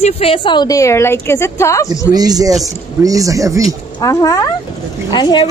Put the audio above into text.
You face out there? Like, is it tough? The breeze, yes. Breeze heavy. Uh-huh. And here